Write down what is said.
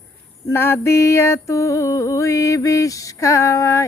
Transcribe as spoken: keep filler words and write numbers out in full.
না দিয়া তুই বিষ খাওয়াই।